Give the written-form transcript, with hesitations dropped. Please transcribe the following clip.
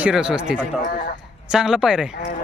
शिरसवस्तीचं चांगला पायर आहे.